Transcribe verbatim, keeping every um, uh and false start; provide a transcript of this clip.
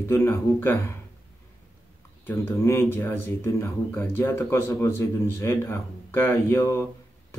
Zaidun akhuka. Contohnya ja'a Zaidun akhuka, ja'a teko sapa Zaidun Zaid, akhuka yo.